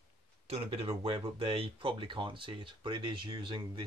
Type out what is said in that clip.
Done a bit of a web up there, you probably can't see it, but it is using